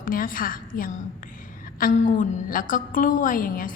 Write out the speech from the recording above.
เนี้ยค่ะ อย่าง องุ่นแล้วก็กล้วยอย่างเงี้ย